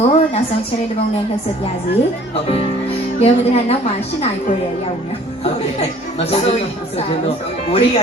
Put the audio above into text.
နောက်ဆုံးချင်းလေးတစ်ပုံနဲ့နှုတ်ဆက်ပြစီ ဟုတ်ပြီ ရောမတရားနောက်မှာ၈နိုင်ခွဲရရောက်နေ ဟုတ်ကဲ့မဆိုးဆိုးတော့ ဝရီ။